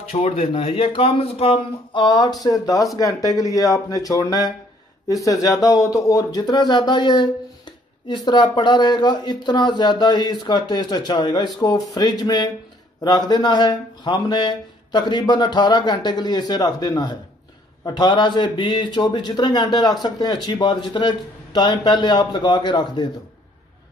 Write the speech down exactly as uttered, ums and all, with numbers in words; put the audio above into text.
छोड़ देना है। ये कम से कम आठ से दस घंटे के लिए आपने छोड़ना है, इससे ज़्यादा हो तो, और जितना ज़्यादा ये इस तरह पड़ा रहेगा इतना ज़्यादा ही इसका टेस्ट अच्छा आएगा। इसको फ्रिज में रख देना है। हमने तकरीबन अठारह घंटे के लिए इसे रख देना है। अठारह से बीस, चौबीस जितने घंटे रख सकते हैं अच्छी बात, जितने टाइम पहले आप लगा के रख दें तो।